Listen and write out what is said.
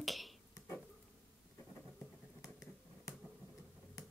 Okay.